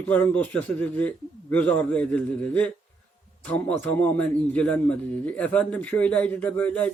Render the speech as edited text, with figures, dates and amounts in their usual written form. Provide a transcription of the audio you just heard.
Çocukların dosyası dedi göz ardı edildi dedi. Tamamen incelenmedi dedi. Efendim şöyleydi de böyleydi.